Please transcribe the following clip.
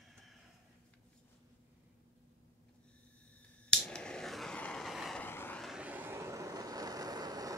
(no speech)